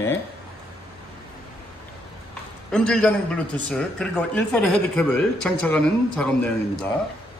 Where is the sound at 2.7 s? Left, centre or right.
Centre.